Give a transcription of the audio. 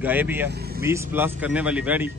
गाय भी है, 20 प्लस करने वाली वैड़ी।